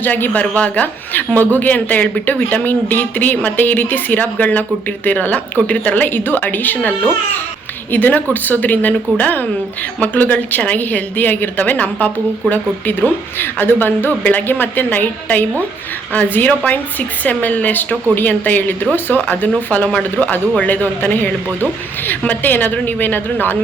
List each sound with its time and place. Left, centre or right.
0.0 s a woman's voice: left
6.1 s a woman's voice: left